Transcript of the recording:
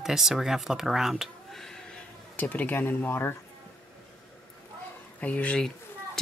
This, so we're going to flip it around. Dip it again in water. I usually